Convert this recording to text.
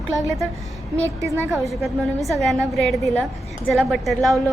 लागले तर मी एकटीच नाही खाऊ शकत, म्हणून मी सगळ्यांना ब्रेड दिलं, ज्याला बटर लावलं.